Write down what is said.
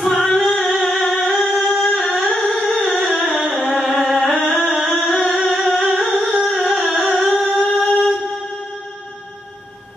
الصلاة.